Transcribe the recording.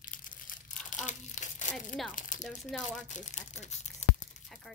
No, there was no Arceus pack.